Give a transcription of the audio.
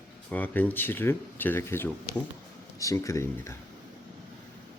과 벤치를 제작해 줬고 싱크대입니다.